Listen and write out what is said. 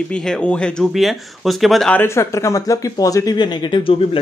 B है, ओ है, जो भी है। उसके बाद RH factor का मतलब कि पॉजिटिव या नेगेटिव जो भी ब्लड।